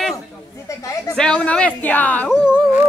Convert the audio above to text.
Sea una bestia.